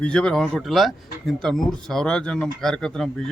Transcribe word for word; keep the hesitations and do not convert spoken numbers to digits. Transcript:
B J P ಆಹ್ವಾನ ಕೊಟ್ಟಿಲ್ಲ. ಇಂಥ ನೂರು ಸಾವಿರಾರು ಜನ ನಮ್ಮ ಕಾರ್ಯಕರ್ತರು ನಮ್ಮ ಬಿ.